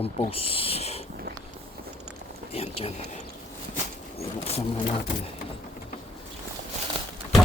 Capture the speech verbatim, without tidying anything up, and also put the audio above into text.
Post. Yan dyan. Ibuksan muna natin.